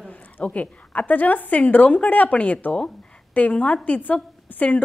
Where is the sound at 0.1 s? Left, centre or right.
Left.